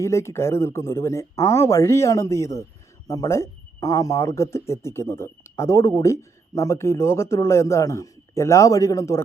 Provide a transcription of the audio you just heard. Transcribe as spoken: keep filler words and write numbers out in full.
വഴിയിലേക്ക് കയറി നിൽക്കുന്ന ഒരുവനെ ആ വഴിയാണ് എന്ത് ചെയ്ത് നമ്മളെ ആ മാർഗത്തിൽ എത്തിക്കുന്നത്. അതോടുകൂടി നമുക്ക് ഈ ലോകത്തിലുള്ള എന്താണ് എല്ലാ വഴികളും തുറ.